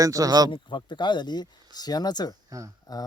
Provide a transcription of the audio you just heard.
त्यांचा हा परेशानी फक्त काय झाली शेणाचं.